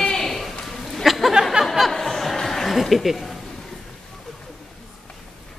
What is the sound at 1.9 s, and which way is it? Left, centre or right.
Music, centre.